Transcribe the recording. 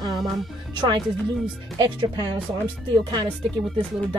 I'm trying to lose extra pounds, so I'm still kind of sticking with this little